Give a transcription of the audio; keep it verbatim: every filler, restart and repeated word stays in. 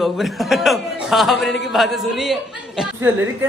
बना रहा हूँ। आपने इनकी बातें सुनी है?